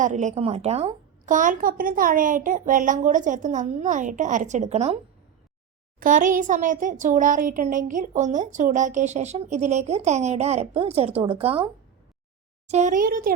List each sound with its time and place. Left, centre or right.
0.0 s a child's voice: right
6.0 s a child's voice: right